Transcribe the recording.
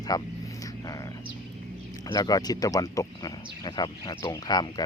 ครับ แล้วก็ทิศตะวันตกนะครับตรงข้ามกัน